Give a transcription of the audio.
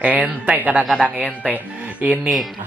Ente kadang-kadang ente ini.